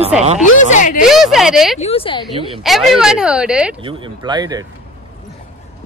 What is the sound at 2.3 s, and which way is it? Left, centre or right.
Speech, centre.